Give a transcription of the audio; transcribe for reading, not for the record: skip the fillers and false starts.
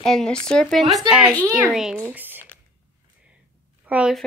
And the serpents as earrings. Probably.